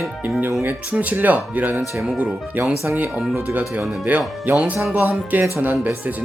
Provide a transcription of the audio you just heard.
임영웅의 춤 실력이라는 제목으로 영상이 업로드가 되었는데요. 영상과 함께 전한 메시지는